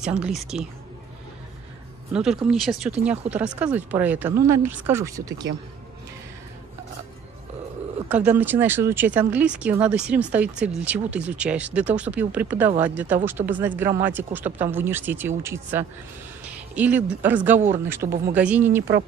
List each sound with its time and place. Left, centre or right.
0.0 s speech: centre
2.1 s speech: centre
8.1 s speech: centre
18.0 s speech: right
18.3 s speech: centre